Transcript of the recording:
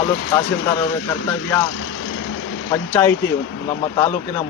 ತಾಲೂಕು ತಹಸೀಲ್ದಾರ್ ಅವರ ಕರ್ತವ್ಯ, ಪಂಚಾಯಿತಿ ನಮ್ಮ ತಾಲೂಕಿನ.